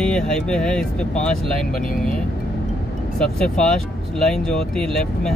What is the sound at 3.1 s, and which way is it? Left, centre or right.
Speech, centre.